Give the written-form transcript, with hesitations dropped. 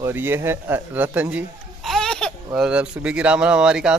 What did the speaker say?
और ये है रतन जी। और अब सुबह की राम राम हमारी कहाँ।